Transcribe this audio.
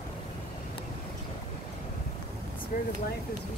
Spirit of life is.